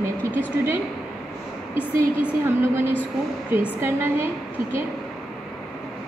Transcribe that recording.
ठीक है स्टूडेंट, इस तरीके से हम लोगों ने इसको ट्रेस करना है, ठीक है।